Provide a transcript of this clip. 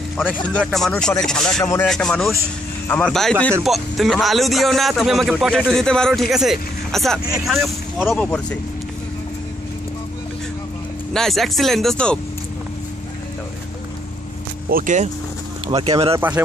অনেক সুন্দর একটা মানুষ, অনেক ভালো একটা মনের একটা মানুষ। আমার ভাই, তুমি আলু দিও না, তুমি আমাকে পটেটো দিতে পারো, ঠিক আছে? আচ্ছা, এখানে বরফও পড়ছে। নাইস, এক্সিলেন্ট দোস্ত। ওকে, আমার ক্যামেরার পাশে।